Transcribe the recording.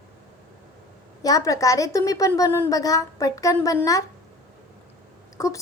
या प्रकारे तुम्ही पण बनवून बघा, पटकन बनणार. खूप.